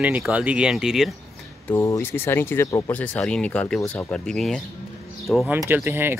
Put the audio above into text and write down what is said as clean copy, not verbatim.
ने निकाल दी गई इंटीरियर, तो इसकी सारी चीज़ें प्रॉपर से सारी निकाल के वो साफ़ कर दी गई हैं। तो हम चलते हैं।